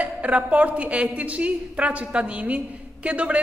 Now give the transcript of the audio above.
Rapporti etici tra cittadini che dovrebbero